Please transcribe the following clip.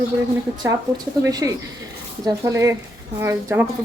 উপরে এখন একটু চাপ পড়ছে তো বেশি, যার ফলে আর জামা কাপড়।